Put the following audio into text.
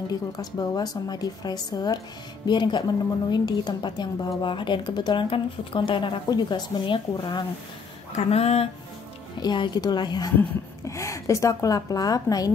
Di kulkas bawah sama di freezer biar nggak menemuin di tempat yang bawah. Dan kebetulan kan food container aku juga sebenarnya kurang karena ya gitulah ya. Terus itu aku lap-lap. Nah, ini.